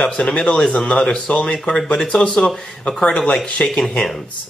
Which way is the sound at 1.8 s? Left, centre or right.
Left.